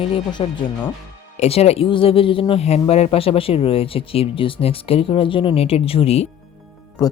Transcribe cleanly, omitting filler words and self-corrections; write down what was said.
মিলিয়ে বসার জন্য। এছাড়া ইউজেবলের জন্য হ্যান্ডবারের পাশাপাশি রয়েছে chip, juice, snacks carry করার জন্য নেটের ঝুড়ি।